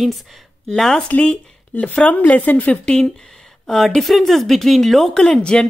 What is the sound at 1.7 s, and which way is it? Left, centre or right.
Speech, left.